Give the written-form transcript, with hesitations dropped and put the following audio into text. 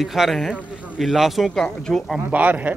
दिखा रहे हैं कि लाशों का जो अंबार है।